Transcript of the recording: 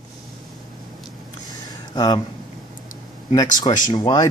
Next question, why